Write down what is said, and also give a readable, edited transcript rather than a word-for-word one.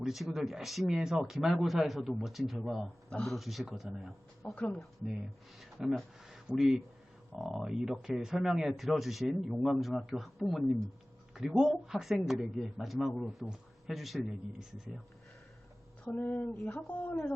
우리 친구들 열심히 해서 기말고사에서도 멋진 결과 만들어 주실 거잖아요. 그럼요. 네. 그러면 우리 이렇게 설명해 들어주신 용강중학교 학부모님 그리고 학생들에게 마지막으로 또 해주실 얘기 있으세요? 저는 이 학원에서